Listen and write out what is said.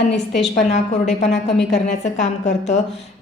निस्तेजपणा, कोरडेपणा कमी करण्याचं काम करतं.